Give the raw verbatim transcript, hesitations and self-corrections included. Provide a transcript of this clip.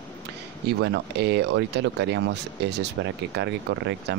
Y bueno, eh, ahorita lo que haríamos es esperar que cargue correctamente.